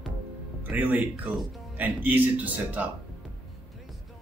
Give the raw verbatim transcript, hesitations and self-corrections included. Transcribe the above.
Really cool and easy to set up.